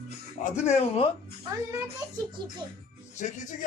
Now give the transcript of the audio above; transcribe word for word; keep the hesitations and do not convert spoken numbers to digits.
Adı ne onun? Onlar da çekici. Çekici.